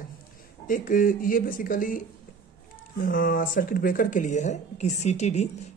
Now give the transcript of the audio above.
एक ये basically circuit breaker के लिए है कि CTD।